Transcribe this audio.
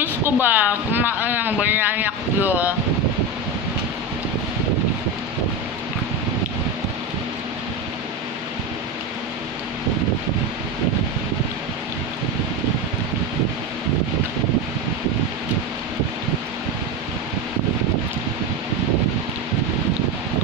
Miss ko ba kumain ng banana cue?